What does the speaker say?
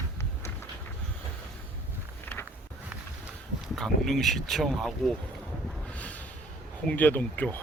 강릉시청하고 홍제동 쪽.